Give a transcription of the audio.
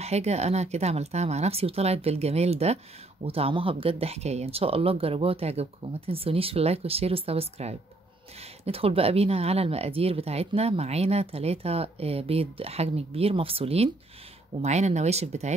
حاجة أنا كده عملتها مع نفسي وطلعت بالجمال ده وطعمها بجد حكاية. ان شاء الله تجربوها وتعجبكم. ما تنسونيش في ال like وال share وال subscribe. ندخل بقى بينا على المقادير بتاعتنا. معانا 3 بيض حجم كبير مفصولين، ومعانا النواشف بتاعتنا.